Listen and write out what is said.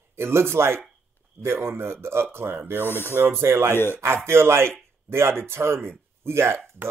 It looks like they're on the up climb. They're on the climb. I'm saying, like, I feel like they are determined. We got the